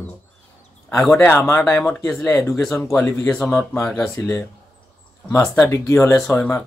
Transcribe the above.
আগতে আমাৰ টাইমত কি আছিলে? এডুকেশ্যন কোৱালিফিকেশ্যনত মাৰ্ক আছিলে, মাষ্টাৰ ডিগ্ৰী হ'লে 6 মাৰ্ক।